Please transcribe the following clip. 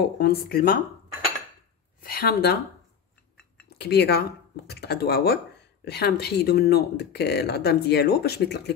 ونص الماء في حامضه كبيرة مقطعه دواور. الحامض حيدوا منه داك العظام ديالو باش ما يطلق.